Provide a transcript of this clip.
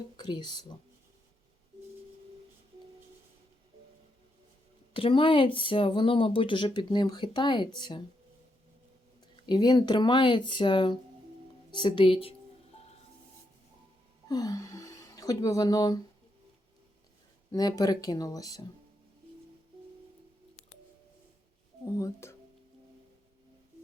Крісло. Тримається, воно, мабуть, вже під ним хитається. І він тримається, сидить. Хоч би воно не перекинулося. От.